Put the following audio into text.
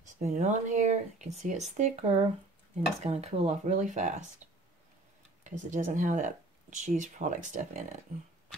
Spoon it on here. You can see it's thicker, and it's going to cool off really fast because it doesn't have that cheese product stuff in it.